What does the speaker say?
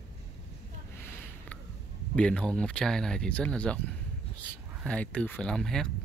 Biển hồ Ngọc Trai này thì rất là rộng, 24,5 hectare.